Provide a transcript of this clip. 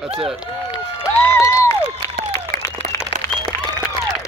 That's it.